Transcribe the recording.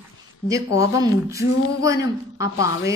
എന്റെ കോപം മുഴുവനും ആ പാവ.